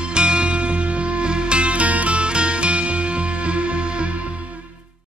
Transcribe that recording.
(no speech)